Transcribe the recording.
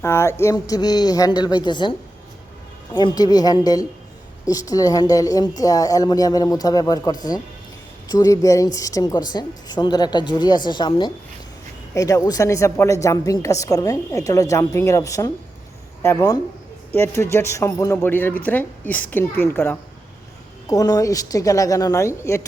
MTB handle পাইতেছেন, MTB handle, স্টিলের handle, অ্যালুমিনিয়ামের মুথা ব্যবহার করছে, চুরি বেয়ারিং সিস্টেম করছে। সুন্দর একটা ঝুড়ি আছে সামনে। এটা উঁচা নিচা পলে জাম্পিং কাজ করবে। এটা হলো জাম্পিংয়ের অপশন এবং A to Z সম্পূর্ণ বডির ভিতরে স্ক্রিন প্রিন্ট করা, কোনো স্টিকার লাগানো নাই। এ।